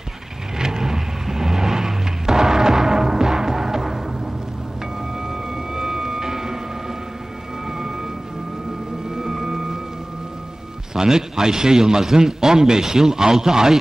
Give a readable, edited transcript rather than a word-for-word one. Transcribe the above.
Sanık Ayşe Yılmaz'ın 15 yıl 6 ay.